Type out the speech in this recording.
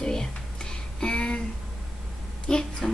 So yeah, and yeah, so.